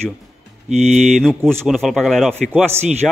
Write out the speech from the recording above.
E no curso, quando eu falo pra galera, ó, ficou assim já.